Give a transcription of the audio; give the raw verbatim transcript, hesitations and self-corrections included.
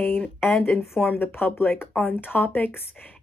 And inform the public on topics.